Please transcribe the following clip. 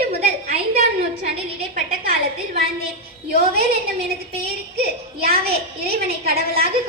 முதல் 5ஆம் நூற்றாண்டில் இடைப்பட்ட காலத்தில் வாழ்ந்தேன். யோவேல் என்னும் எனது பெயருக்கு யாவே இறைவனை கடவுளாக